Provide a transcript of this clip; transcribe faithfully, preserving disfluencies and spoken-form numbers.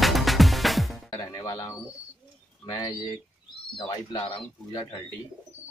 रहने वाला हूँ। मैं ये दवाई पिला रहा हूँ पूजा थर्टी।